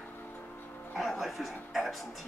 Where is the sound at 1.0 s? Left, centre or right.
Centre.